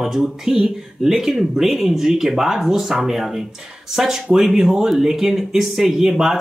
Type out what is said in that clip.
मौजूद थी, लेकिन ब्रेन इंजरी के बाद वो सामने आ गई। सच कोई भी हो, लेकिन इससे ये बात